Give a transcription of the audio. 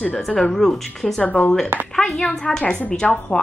的这个 Rouge Kissable Lip，它一样擦起来是比较滑。